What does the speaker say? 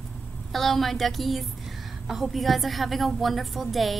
Hello, my duckies. I hope you guys are having a wonderful day.